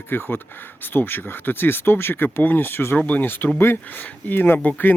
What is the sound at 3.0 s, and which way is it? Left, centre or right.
Speech, left.